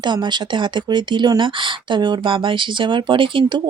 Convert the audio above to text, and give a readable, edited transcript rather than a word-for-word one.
আমার সাথে হাতে করে দিল না, তবে ওর বাবা এসে যাওয়ার পরে কিন্তু।